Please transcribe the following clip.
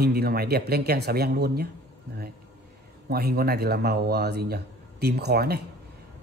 Hình thì là máy đẹp lên keng xà beng luôn nhé. Đấy. Ngoại hình con này thì là màu gì nhỉ? Tím khói này.